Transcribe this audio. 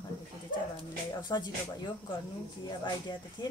अन्तखेरि चाहिँ अब हामीलाई अब सजिलो भयो गर्नु कि अब आइडिया त थिएन।